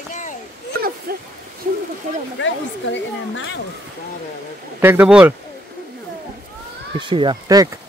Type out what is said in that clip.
Take the ball. Yeah, take.